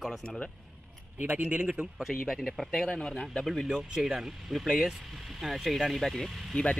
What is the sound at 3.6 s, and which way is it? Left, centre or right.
Speech, centre.